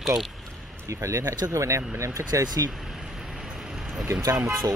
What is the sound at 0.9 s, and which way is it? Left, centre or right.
Speech, right.